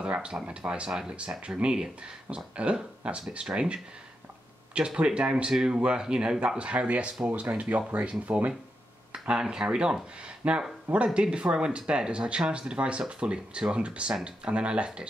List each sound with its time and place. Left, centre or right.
0.0 s speech: right
9.1 s speech: centre